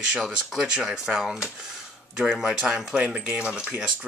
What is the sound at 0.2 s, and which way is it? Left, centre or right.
Speech, centre.